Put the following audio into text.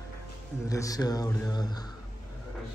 இது ரஷ்யாவுடைய.